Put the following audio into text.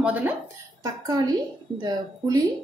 முதல்ல தக்காளி, இந்த புளி,